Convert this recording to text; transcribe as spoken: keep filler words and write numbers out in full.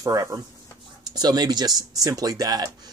Forever. So maybe just simply that.